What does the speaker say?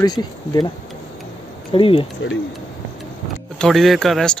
थोड़ी सी देना, सड़ी हुई है, सड़ी हुई। थोड़ी देर का रेस्ट।